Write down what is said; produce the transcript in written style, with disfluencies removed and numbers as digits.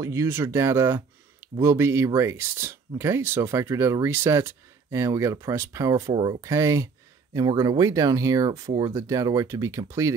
User data will be erased. Okay, so factory data reset, and we got to press power for OK. And we're going to wait down here for the data wipe to be complete.